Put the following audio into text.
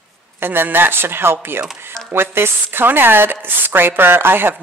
And then that should help you. With this Konad scraper, I have